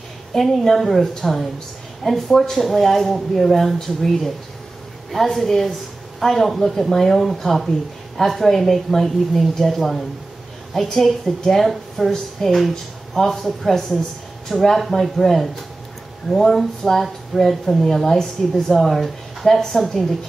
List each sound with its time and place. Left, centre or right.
0.3 s a woman's voice: centre
5.1 s a woman's voice: centre
11.1 s a woman's voice: centre